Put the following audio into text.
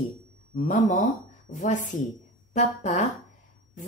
Maman, voici papa.